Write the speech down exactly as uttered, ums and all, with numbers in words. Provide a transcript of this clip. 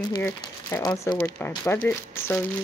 Here. I also work by budget, so you